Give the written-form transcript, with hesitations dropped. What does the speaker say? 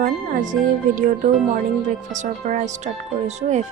আজি ভিডিঅ'টো মৰ্ণিং ব্ৰেকফাষ্টৰ পৰা ষ্টাৰ্ট কৰিছোঁ।